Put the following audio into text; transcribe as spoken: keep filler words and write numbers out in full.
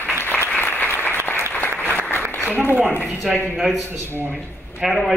So number one, if you're taking notes this morning, how do I